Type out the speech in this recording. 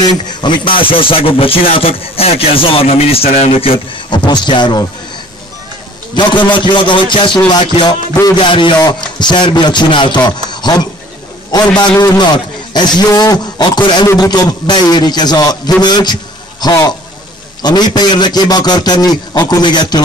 Amit más országokban csináltak, el kell zavarni a miniszterelnököt a posztjáról. Gyakorlatilag, ahogy Csehszlovákia, Bulgária, Szerbia csinálta. Ha Orbán úrnak ez jó, akkor előbb-utóbb beérik ez a gyümölcs. Ha a népe érdekében akar tenni, akkor még ettől.